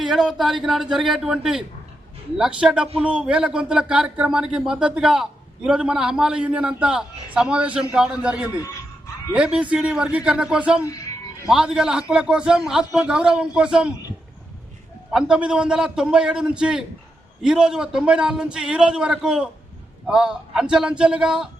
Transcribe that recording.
7వ తారీఖు నాడు జరిగేటువంటి 1,00,000 డప్పులు వేల గొంతుల కార్యక్రమానికి మద్దతుగా ఈరోజు మన హమాల యూనియన్ అంతా సమావేశం కావడం జరిగింది. ABCD వర్గీకరణ కోసం, మాదిగల హక్కుల కోసం, ఆత్మ గౌరవం కోసం 1997 నుంచి ఈరోజు 94 నుంచి ఈ రోజు వరకు అంచెలంచెలుగా